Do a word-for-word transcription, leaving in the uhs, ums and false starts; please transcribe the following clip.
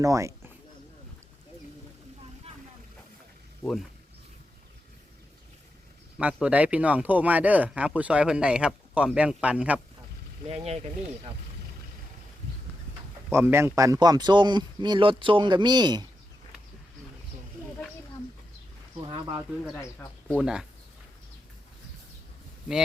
น้อย ปุ่น มักตัวใดพี่น้องโทรมาเด้อหาผู้ซอยเพิ่นใดครับพร้อมแบ่งปันครับ แม่ใหญ่ก็มีครับ พร้อมแบ่งปันพร้อมส่งมีรถส่งก็มี โทรหาบาวตื้นก็ได้ครับ พูนอ่ะ แม่